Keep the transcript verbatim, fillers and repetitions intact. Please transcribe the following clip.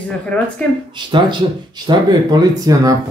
Hrvatske. Šta će, šta bi joj policija napravila?